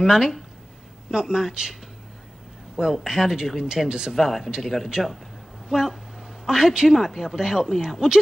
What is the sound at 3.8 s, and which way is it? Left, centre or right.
Speech, right.